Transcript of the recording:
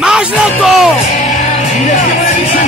Máš na to!